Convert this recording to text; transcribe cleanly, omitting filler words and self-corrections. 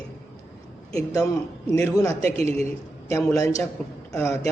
एकदम निर्घृण हत्या केली गेली. त्या.